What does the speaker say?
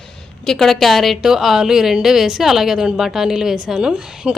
ఇక్కడ క్యారెట్, ఆలు ఈ రెండు వేసి అలాగే అదిగోండి బఠానీలు వేసాను. ఇంకా.